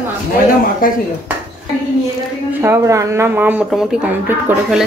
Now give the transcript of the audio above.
ময়দা মাখা ছিল। সব রান্না মা মোটামুটি কমপ্লিট করে ফেলে।